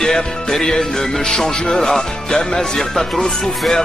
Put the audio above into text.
Rien ne me changera, Tamazight a trop souffert.